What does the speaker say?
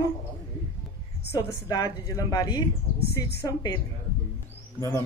Sou da cidade de Lambari, sítio São Pedro. Meu nome